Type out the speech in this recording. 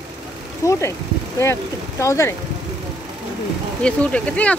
Suit है, trouser है, ये सूट है। कितने का?